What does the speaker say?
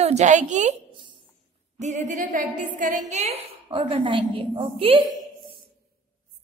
हो जाएगी। धीरे धीरे प्रैक्टिस करेंगे और बनाएंगे। ओके।